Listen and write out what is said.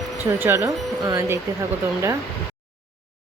চলো দেখতে থাকো তোমরা।